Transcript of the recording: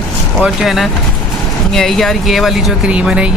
और जो है ना यार ये वाली जो क्रीम है ना।